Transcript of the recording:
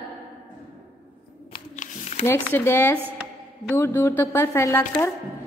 Next dash, दूर दूर तक पर फैलाकर।